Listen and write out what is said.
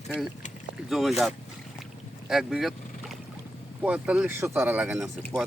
এই জমিদার 1 বিঘা 4500 চারা লাগানো আছে।